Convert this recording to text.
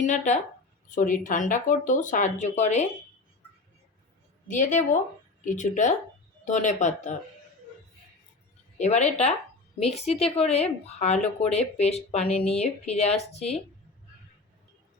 পুদিনাটা শরীর ঠান্ডা করতেও সাহায্য করে। দিয়ে দেব কিছুটা ধনে পাতা। এবার এটা মিক্সিতে করে ভালো করে পেস্ট বানিয়ে নিয়ে ফিরে আসছি।